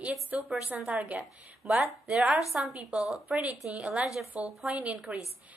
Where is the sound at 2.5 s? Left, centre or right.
Centre.